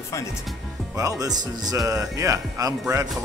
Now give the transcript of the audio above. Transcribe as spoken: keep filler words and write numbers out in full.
Find it. Well, this is, uh, yeah, I'm Brad.